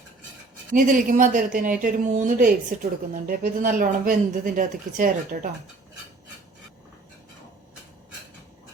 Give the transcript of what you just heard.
ഇനി ഇതിലേക്ക് മധുരത്തിനായിട്ട് ഒരു 3 ഡേറ്റ്സ് ഇട്ട് കൊടുക്കുന്നുണ്ട്. അപ്പോൾ ഇത് നല്ലോണം വെന്ത് ഇതിന്റെ അകത്തേക്ക് ചേരട്ടെ കേട്ടോ.